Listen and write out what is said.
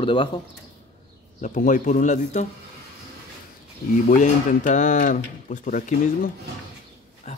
Por debajo. La pongo ahí por un ladito. Y voy a intentar, pues por aquí mismo.